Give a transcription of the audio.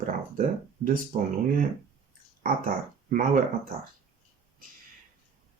Naprawdę dysponuje Atari, małe Atari.